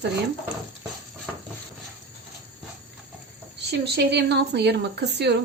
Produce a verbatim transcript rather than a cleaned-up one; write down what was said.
Şimdi şehriyemin altını yarıma kısıyorum.